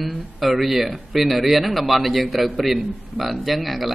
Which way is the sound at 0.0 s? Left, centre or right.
Centre.